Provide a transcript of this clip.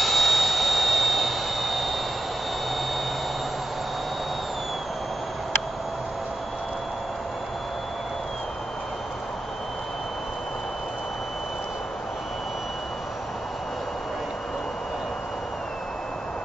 Crank, low fat.